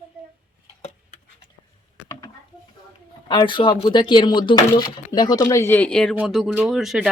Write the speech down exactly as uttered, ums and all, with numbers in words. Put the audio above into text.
আর সব দেখি এর মধ্যগুলো দেখো তোমরা, যে এর মধ্যগুলো সে।